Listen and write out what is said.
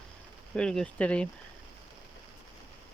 Böyle göstereyim.